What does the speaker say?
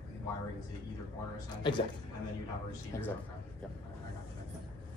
Wiring to either corner essentially? Exactly. And then you'd have a receiver? Exactly. Okay. Yeah. I gotcha.